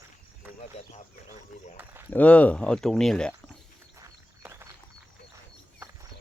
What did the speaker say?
ผมว่าจะทำตรงนี้เดี๋ยว เออ เอาตรงนี้แหละ